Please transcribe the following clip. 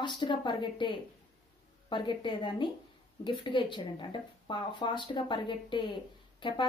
ఫాస్ట్గా పరిగెట్టేదాన్ని గిఫ్ట్గా ఇచ్చాడంట. అంటే ఫాస్ట్గా పరిగెట్టే.